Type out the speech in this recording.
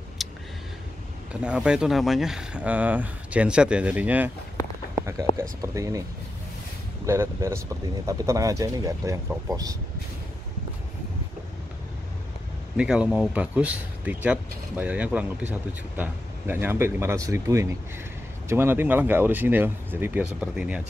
Kena apa itu namanya, genset ya, jadinya agak-agak seperti ini, beleret-beleret seperti ini. Tapi tenang aja, ini nggak ada yang keropos. Ini kalau mau bagus dicat bayarnya kurang lebih 1 juta, nggak nyampe 500.000 ini. Cuma nanti malah nggak orisinil, jadi biar seperti ini aja.